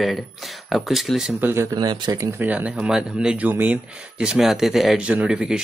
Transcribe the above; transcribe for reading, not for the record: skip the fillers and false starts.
Add है। आपको इसके लिए सिंपल क्या करना है, आप सेटिंग्स में जाना है। हमने जो मेन जिसमें आते थे एड्स जो नोटिफिकेशन।